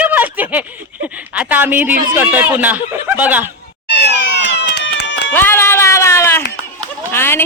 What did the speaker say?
बोलते. आता आम्ही रील्स करतोय पुन्हा, बघा. वा वा वा वा वा. आणि.